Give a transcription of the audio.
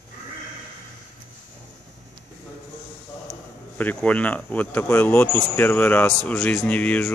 Прикольно. Вот такой лотус первый раз в жизни вижу.